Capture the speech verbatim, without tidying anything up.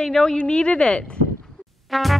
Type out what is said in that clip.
I know you needed it.